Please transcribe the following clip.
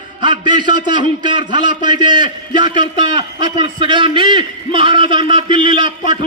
हा देशाचा हुंकार झाला पाहिजे. याकरता आपण सगळ्यांनी महाराजांना दिल्लीला पाठवू.